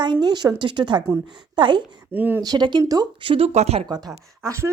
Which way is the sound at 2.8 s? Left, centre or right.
Right.